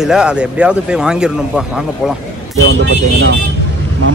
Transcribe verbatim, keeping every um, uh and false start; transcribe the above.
இல்லை, அதை எப்படியாவது போய் வாங்கிடணும்ப்பா. வாங்க போகலாம். இதே வந்து பார்த்தீங்கன்னா.